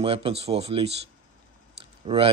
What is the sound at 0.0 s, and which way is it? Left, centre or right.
Speech, centre.